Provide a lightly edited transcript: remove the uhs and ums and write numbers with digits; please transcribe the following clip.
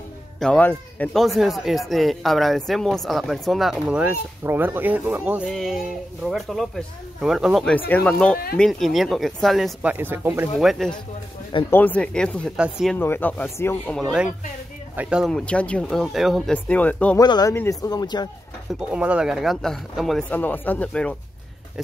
Cabal. Entonces, agradecemos a la persona, como lo es Roberto, ¿qué es tu nombre? Roberto López. Roberto López, él mandó 1500 quetzales para que se compren juguetes. Entonces, esto se está haciendo en esta ocasión, como lo ven. Ahí están los muchachos, ellos son testigos de todo. Bueno, la vez mil disculpas, muchachos, un poco mala la garganta, está molestando bastante, pero.